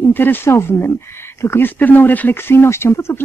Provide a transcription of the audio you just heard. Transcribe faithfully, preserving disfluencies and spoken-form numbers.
Interesownym, tylko jest pewną refleksyjnością. To, co